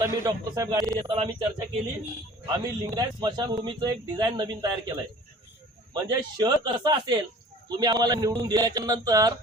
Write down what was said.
मी doctor साहेब गाडी येताना आम्ही चर्चा केली. आम्ही लिंगायत स्मशानभूमीचं एक डिझाईन नवीन तयार केलंय. म्हणजे शहर कसं असेल, तुम्ही आम्हाला निवडून दिल्याच्या नंतर.